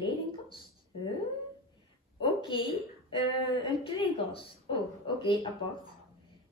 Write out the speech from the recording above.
Kledingkast? Huh? Oké, een kledingkast. Oh, oké, apart.